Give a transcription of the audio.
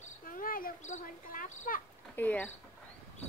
Mama, ada pohon kelapa. Iya.